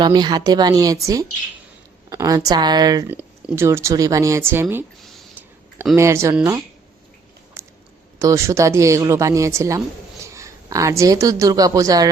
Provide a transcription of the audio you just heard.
আমি হাতে বানিয়েছি, 4 জোড় চুড়ি বানিয়েছি আমি মেয়ের জন্য। তো সুতা দিয়ে এগুলো বানিয়েছিলাম। আর যেহেতু দুর্গাপূজার